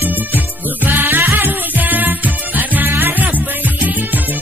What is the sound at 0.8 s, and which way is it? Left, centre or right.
Music, right.